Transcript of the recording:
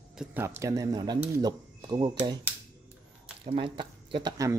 Thích hợp cho anh em nào đánh lục cũng ok. Cái máy tắt, cái tắt âm.